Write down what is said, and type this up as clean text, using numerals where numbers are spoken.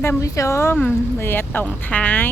ท่านผู้ชมเรือตงท้าย